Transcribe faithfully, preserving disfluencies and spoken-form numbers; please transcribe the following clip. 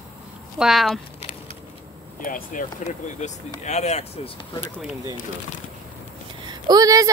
Wow. Yes, they are critically, this, the addax is critically endangered. Ooh, there's a